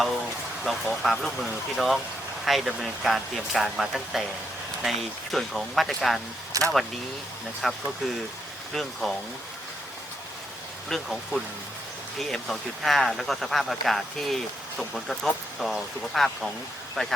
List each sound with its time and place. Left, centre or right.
0.7 s speech: centre
6.5 s speech: right
7.6 s speech: centre
10.8 s speech: centre